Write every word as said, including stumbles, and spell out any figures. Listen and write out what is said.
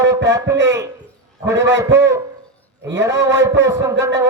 ప్యాపిలి కుడివైపు, ఎడమవైపు సుంకన్న.